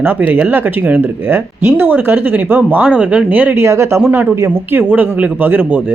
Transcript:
பிற எல்லா கட்சிக்கும் எழுந்திருக்கு. இந்த ஒரு கருத்து கணிப்பை மாணவர்கள் நேரடியாக தமிழ்நாட்டுடைய முக்கிய ஊடகங்களுக்கு பகிரும்போது.